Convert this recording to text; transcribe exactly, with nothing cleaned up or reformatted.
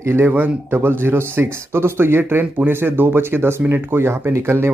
Eleven double zero six. तो दोस्तों ये ट्रेन पुणे से दो बज के दस मिनट को यहाँ पे निकलने।